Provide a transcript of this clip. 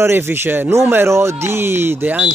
Orefice, numero di De Angelis.